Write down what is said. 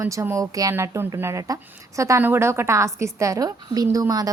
కొంచెం ఓకే అన్నట్టు ఉంటున్నాడట. సో తను కూడా ఒక టాస్క్ ఇస్తారు బిందు మాధవ్.